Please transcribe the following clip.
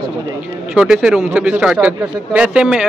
छोटे से रूम से भी स्टार्ट कर सकते हैं। वैसे मैं।